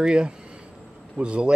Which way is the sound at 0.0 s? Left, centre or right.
Centre.